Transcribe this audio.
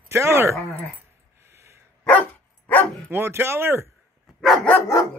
Tell her. Won't tell her?